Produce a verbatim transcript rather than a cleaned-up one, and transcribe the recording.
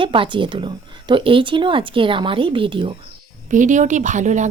বাঁচিয়ে তুলুন। তো এই ছিল আজকের আমার এই ভিডিও। ভিডিওটি ভালো লাগ।